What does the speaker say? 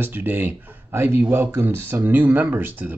Yesterday, Ivy welcomed some new members to the